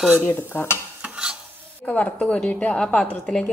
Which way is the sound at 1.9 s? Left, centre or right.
Left.